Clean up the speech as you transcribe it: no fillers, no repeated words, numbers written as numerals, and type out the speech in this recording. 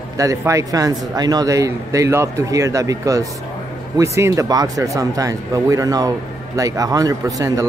That the fight fans, I know they love to hear that because we seen the boxer sometimes, but we don't know like 100% the